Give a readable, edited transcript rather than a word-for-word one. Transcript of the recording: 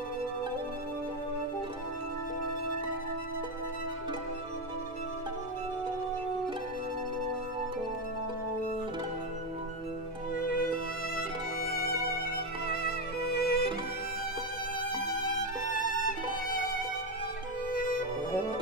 (no speech)